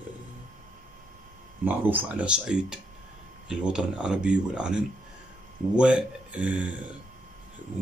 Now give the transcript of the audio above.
معروفة على صعيد الوطن العربي والعالم.